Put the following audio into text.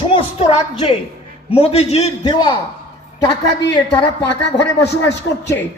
সমস্ত রাজ্যে মোদিজির দেওয়া টাকা দিয়ে তারা পাকা ঘরে বসবাস করছে।